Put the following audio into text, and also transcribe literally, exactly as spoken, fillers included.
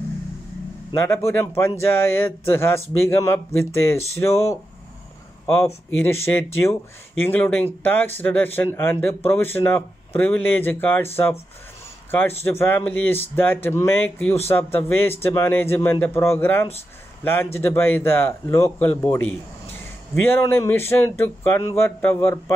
Nadapuram Panchayat has begun up with a slew of initiative, including tax reduction and provision of privilege cards of cards to families that make use of the waste management programs launched by the local body. We are on a mission to convert our.